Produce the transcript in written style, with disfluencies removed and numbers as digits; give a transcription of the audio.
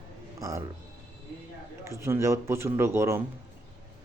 আর কিছুক্ষণ যাবৎ প্রচণ্ড গরম।